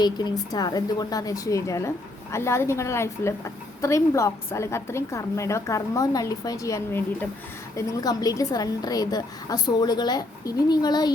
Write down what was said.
Awakening star എന്തുകൊണ്ടാണെന്ന് വെച്ച് കഴിഞ്ഞാൽ, അല്ലാതെ നിങ്ങളുടെ ലൈഫിൽ അത്രയും ബ്ലോക്സ് അല്ലെങ്കിൽ അത്രയും കർമ്മയുണ്ട്. ആ കർമ്മ നള്ളിഫൈ ചെയ്യാൻ വേണ്ടിയിട്ടും നിങ്ങൾ കംപ്ലീറ്റ്ലി സറണ്ടർ ചെയ്ത് ആ സോളുകളെ ഇനി നിങ്ങൾ.